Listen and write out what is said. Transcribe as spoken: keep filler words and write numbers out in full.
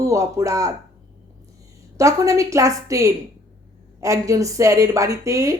অপরাধ। তখন আমি ক্লাস টেন। একজন স্যারের বাড়িতে।